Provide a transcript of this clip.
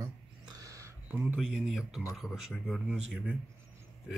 Bunu da yeni yaptım arkadaşlar. Gördüğünüz gibi.